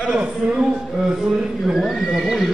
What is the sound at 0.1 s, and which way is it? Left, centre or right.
A man's voice, right.